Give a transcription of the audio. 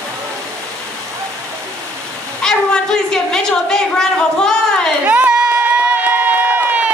Everyone, please give Mitchell a big round of applause. Yay!